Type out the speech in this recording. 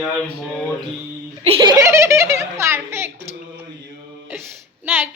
Modi. Perfect. না।